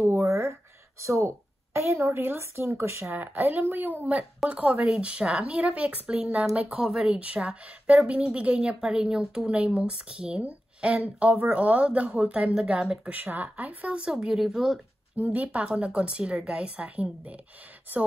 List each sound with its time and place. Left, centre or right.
0.0 s a sound: right
1.0 s speech: right
3.2 s a woman's voice: right
6.8 s a woman's voice: centre
12.7 s speech: centre
13.1 s a woman's voice: right
14.1 s speech: centre
15.1 s a woman's voice: right